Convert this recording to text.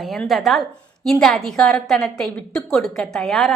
பயந்ததால் இந்த அதிகாரத்தனத்தை விட்டு கொடுக்க தயாராக.